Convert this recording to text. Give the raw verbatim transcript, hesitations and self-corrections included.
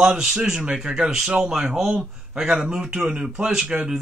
Lot of decision making. I gotta sell my home. I gotta move to a new place. I gotta do